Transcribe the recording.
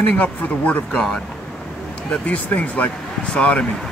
Standing up for the Word of God, that these things like sodomy,